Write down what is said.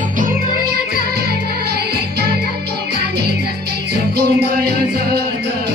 चोखो माया।